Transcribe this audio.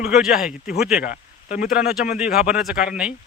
फुलगळ जी आहे ती होते का? तर मित्रांनो, याच्यामध्ये घाबरण्याचं कारण नाही.